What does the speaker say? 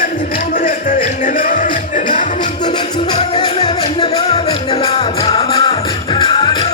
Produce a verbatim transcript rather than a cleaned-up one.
పూలు తెస్త వెన్నెలో, నాకు ముద్దు తెచ్చిపోయేమే వెన్నెలో వెన్నెల భామ.